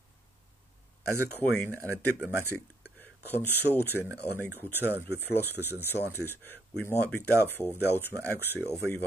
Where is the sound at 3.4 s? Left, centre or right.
Right.